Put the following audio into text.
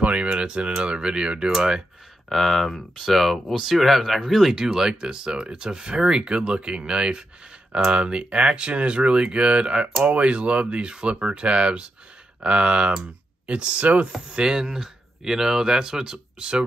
20 minutes in another video, do I? So we'll see what happens. I really do like this, though. It's a very good looking knife. The action is really good. I always love these flipper tabs. It's so thin, you know, that's what's so